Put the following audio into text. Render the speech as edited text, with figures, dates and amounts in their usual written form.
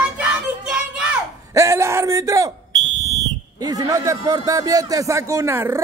Johnny, ¿quién es? ¡El árbitro! Y si no te portas bien, te saco una.